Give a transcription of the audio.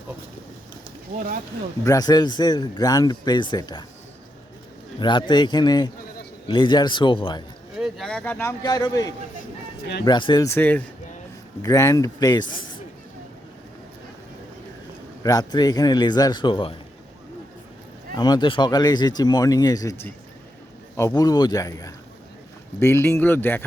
ব্রাসেলসের grand place এটা। রাতে এখানে লেজার শো হয়। ব্রাসেলসের গ্র্যান্ড প্লেস, রাত্রে এখানে লেজার শো হয়। আমরা তো সকালে এসেছি, মর্নিংয়ে এসেছি। অপূর্ব জায়গা, বিল্ডিংগুলো দেখা।